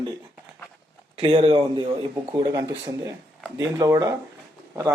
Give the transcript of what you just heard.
క్లియర్గా ఉంది. ఈ బుక్ కూడా కనిపిస్తుంది. దీంట్లో కూడా.